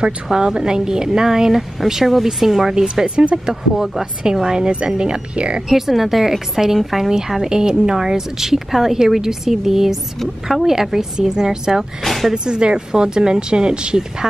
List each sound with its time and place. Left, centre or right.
0.3 s speech: right
2.7 s speech: right
3.7 s speech: centre
4.0 s speech: right
5.7 s speech: centre
7.4 s speech: right
12.0 s speech: centre
12.4 s speech: right